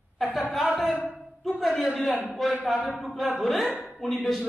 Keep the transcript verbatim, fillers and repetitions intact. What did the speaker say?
একটা কাঠের টুকরা দিয়ে দিলেন, ওই কাঠের টুকরা ধরে উনি বেশি।